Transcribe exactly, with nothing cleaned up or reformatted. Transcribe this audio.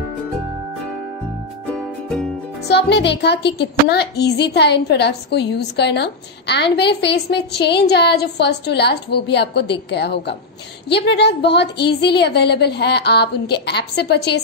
सो, आपने देखा कि कितना इजी था इन प्रोडक्ट्स को यूज़ करना एंड मेरे फेस में चेंज आया जो first to last वो भी आपको दिख गया होगा। ये प्रोडक्ट बहुत इजीली अवेलेबल है, आप उनके ऐप से परचेज।